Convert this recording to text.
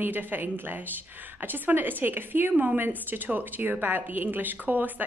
Leader for English. I just wanted to take a few moments to talk to you about the English course that